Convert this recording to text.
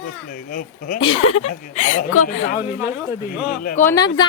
कोणाक.